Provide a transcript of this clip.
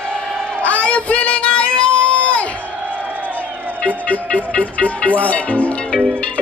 Are you feeling irate? Wow.